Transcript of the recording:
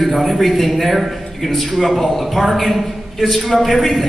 You got everything there. You're going to screw up all the parking. You just screw up everything.